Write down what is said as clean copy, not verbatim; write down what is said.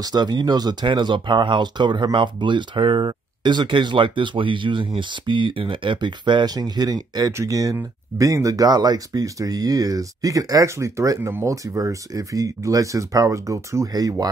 Stuff. And you know Zatanna's a powerhouse, covered her mouth, blitzed her. It's a case like this where he's using his speed in an epic fashion, hitting Etrigan. Being the godlike speedster he is, he can actually threaten the multiverse if he lets his powers go too haywire.